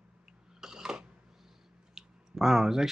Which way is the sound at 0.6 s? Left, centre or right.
Centre.